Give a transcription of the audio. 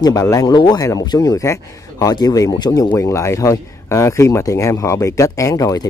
Như bà Lan Lúa hay là một số người khác, họ chỉ vì một số những quyền lợi thôi. Khi mà Thiện Am họ bị kết án rồi thì.